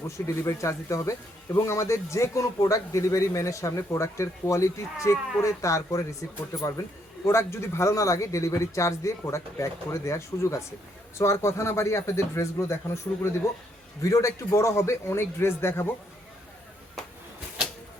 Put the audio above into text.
অবশ্যই delivery charge দিতে হবে এবং আমাদের যে কোনো প্রোডাক্ট ডেলিভারি ম্যানের সামনে প্রোডাক্টের কোয়ালিটি চেক করে তারপরে রিসিভ করতে পারবেন। প্রোডাক্ট যদি ভালো না লাগে, ডেলিভারি চার্জ দিয়ে প্রোডাক্ট প্যাক করে দেওয়ার সুযোগ আছে। সো আর কথা না বাড়িয়ে আপনাদের ড্রেসগুলো দেখানো শুরু করে দিব। ভিডিওটা একটু বড় হবে, অনেক ড্রেস দেখাবো।